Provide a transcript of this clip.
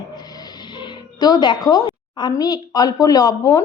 তো দেখো, আমি অল্প লবণ।